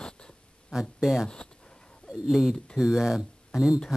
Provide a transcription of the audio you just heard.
At best, lead to an internal.